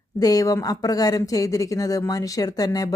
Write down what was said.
ദൈവം അപ്രകാരം ചെയ്തിരിക്കുന്നത് മനുഷ്യർ തന്നെ.